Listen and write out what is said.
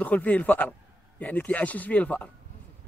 يدخل فيه الفأر، يعني كيعشش فيه الفأر.